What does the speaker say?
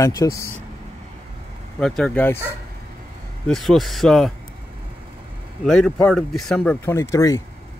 Branches right there, guys. This was later part of December of 23.